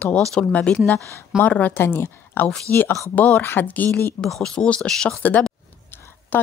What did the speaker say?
تواصل ما بيننا مرة تانية، أو في اخبار هتجيلي بخصوص الشخص ده.